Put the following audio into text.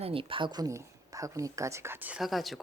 이 바구니까지 같이 사가지고.